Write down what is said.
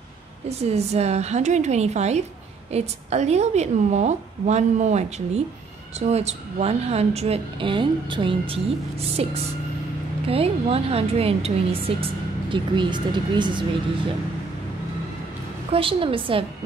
This is 125. It's a little bit more, one more actually. So it's 126. Okay, 126 degrees. The degrees is already here. Question number 7.